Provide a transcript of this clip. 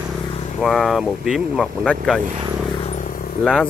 Hoa màu tím mọc nách cành, lá.